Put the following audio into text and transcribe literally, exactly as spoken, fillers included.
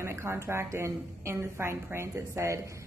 Contract, and in the fine print it said